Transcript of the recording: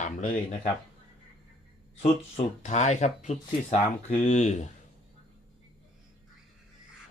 ามเลยนะครับ ชุดสุดท้ายครับชุดที่ 3 คือ